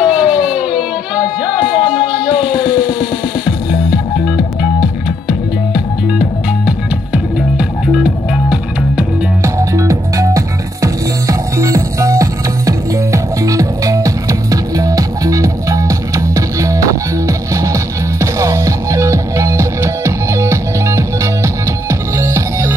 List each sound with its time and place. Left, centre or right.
0.0 s a sound: centre
1.5 s music: centre
6.1 s music: centre
9.4 s music: right